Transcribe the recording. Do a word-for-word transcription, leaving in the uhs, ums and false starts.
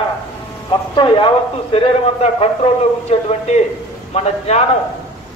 మొత్తం యావత్తు శరీరం అంతా కంట్రోల్లో ఉంచేటువంటి మన జ్ఞానం.